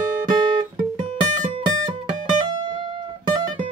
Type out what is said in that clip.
(no speech)